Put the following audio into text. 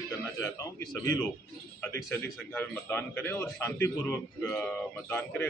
करना चाहता हूं कि सभी लोग अधिक से अधिक संख्या में मतदान करें और शांतिपूर्वक मतदान करें।